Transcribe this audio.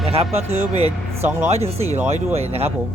นะครับก็คือ weight 200ถึง400 ด้วยนะครับผม